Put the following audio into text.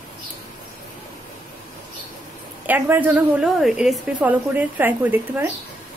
একবার জন্য হলেও রেসিপি ফলো করে ট্রাই করে দেখতে পারেন।